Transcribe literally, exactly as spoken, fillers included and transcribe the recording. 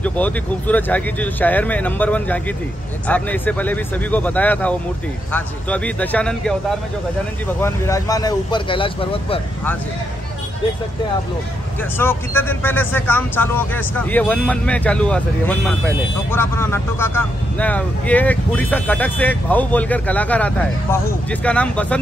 जो बहुत ही खूबसूरत झांकी थी, जो शहर में नंबर वन झांकी थी। आपने इससे पहले भी सभी को बताया था वो मूर्ति। हाँ जी। तो अभी दशानन के अवतार में जो गजानन जी भगवान विराजमान है ऊपर कैलाश पर्वत पर। हाँ जी, देख सकते हैं आप लोग। सो कितने दिन पहले से काम चालू हो गया इसका? ये वन मंथ में चालू हुआ सर, ये वन मंथ पहले। तो पूरा अपना नट्टू काका ना, ये एक उड़ीसा कटक से एक भाऊ बोलकर कलाकार आता है, बाहू, जिसका नाम बसंत।